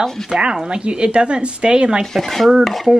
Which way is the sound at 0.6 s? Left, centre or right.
Right.